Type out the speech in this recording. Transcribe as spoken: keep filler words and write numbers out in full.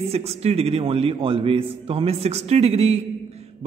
sixty degree only always. तो हमें sixty degree.